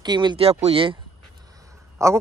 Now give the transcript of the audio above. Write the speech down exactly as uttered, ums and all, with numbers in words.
की मिलती है आपको ये। आपको।